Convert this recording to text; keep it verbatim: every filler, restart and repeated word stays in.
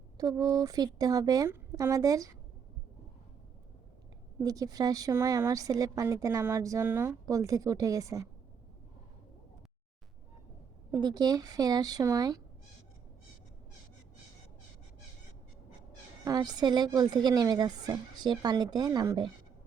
তবু ফিরতে হবে আমাদের। এদিকে ফেরার সময় আমার ছেলে পানিতে নামার জন্য কোল থেকে উঠে গেছে। এদিকে ফেরার সময় আমার ছেলে কোল থেকে নেমে যাচ্ছে, সে পানিতে নামবে।